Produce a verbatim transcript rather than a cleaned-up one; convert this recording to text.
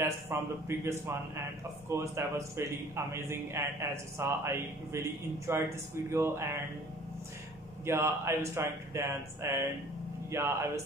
From the previous one, and of course that was really amazing, and as you saw, I really enjoyed this video, and yeah, I was trying to dance, and yeah, I was.